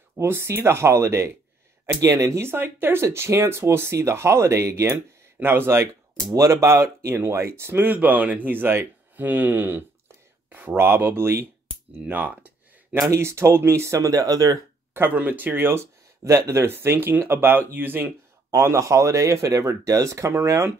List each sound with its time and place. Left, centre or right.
0.2 s speech: right
2.0 s speech: right
2.4 s speech: right
7.9 s speech: right
12.1 s speech: right
13.1 s speech: right
15.0 s speech: right